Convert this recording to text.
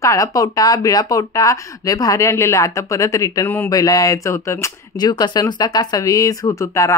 काळा पवटा बिळा पवटा लय भारी आणलेलं. आता परत रिटर्न मुंबईला यायचं होतं. जीव कसा नुसता कासावीस होत होता.